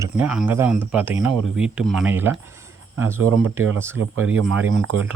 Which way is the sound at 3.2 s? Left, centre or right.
Right.